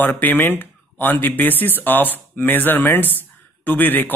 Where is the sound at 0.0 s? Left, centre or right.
Left.